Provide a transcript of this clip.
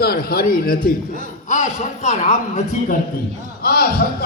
સરકાર સારી નથી, આ સરકાર આમ નથી કરતી, આ સરકાર.